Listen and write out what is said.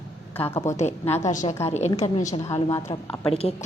కాకపోతే నాగార్జున గారి N convention hall మాత్రం అప్పటికే.